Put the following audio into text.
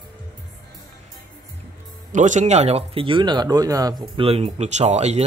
Đối xứng nhau nha bác, phía dưới là đối một lượt sò y.